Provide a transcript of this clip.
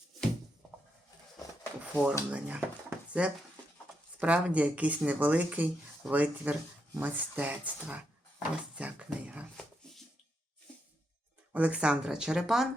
Оформлення. Це справді якийсь невеликий витвір мистецтва. Ось ця книга. Олександра Черепан.